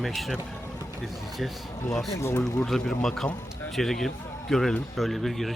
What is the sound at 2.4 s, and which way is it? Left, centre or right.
Speech, centre.